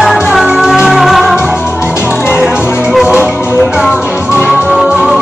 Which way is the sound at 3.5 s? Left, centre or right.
Centre.